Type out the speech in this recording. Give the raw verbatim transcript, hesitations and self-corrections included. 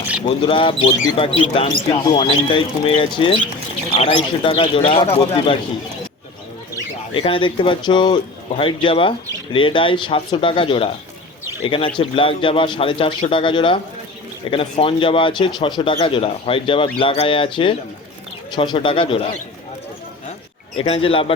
বন্ধুরা, বদ্যি পাখির দাম কিন্তু অনেকটাই কমে গেছে, আড়াইশো টাকা জোড়া বদ্যি পাখি। এখানে দেখতে পাচ্ছ white Java red eye সাতশো টাকা জোড়া। এখানে আছে ব্ল্যাক জাবা সাড়ে চারশো টাকা জোড়া। এখানে ফন জাবা আছে ছশো টাকা জোড়া। White Java black eye আছে ছশো টাকা জোড়া। এখানে যে লাভবার।